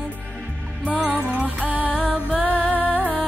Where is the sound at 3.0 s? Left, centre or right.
Left.